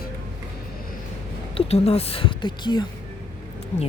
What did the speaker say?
Тут у нас такі, ні,